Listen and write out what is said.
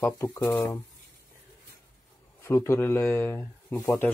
Faptul că fluturele nu poate.